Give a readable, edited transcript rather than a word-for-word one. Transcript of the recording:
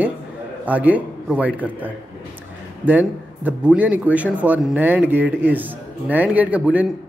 आगे प्रोवाइड करता है। Then the Boolean equation for NAND gate is, NAND gate का बुलियन।